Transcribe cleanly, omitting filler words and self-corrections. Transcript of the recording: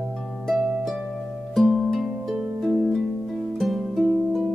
(no speech)